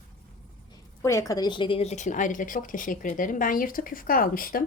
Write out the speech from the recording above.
Buraya kadar izlediğiniz için ayrıca çok teşekkür ederim. Ben yırtık yufka almıştım.